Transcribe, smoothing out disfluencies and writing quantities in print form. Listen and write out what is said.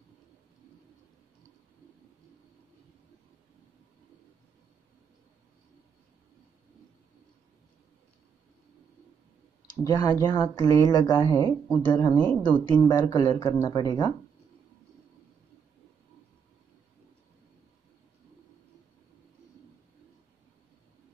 जहाँ जहाँ क्ले लगा है उधर हमें 2-3 बार कलर करना पड़ेगा।